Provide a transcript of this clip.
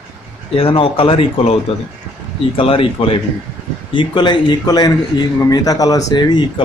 ఏదైనా ఒక colour equal అవుతుంది. ఈ కలర్ ఈక్వల్ అయిపోయింది. ఈక్వల్ అయిన మిగతా కలర్స్ ఏవి ఈక్వల్.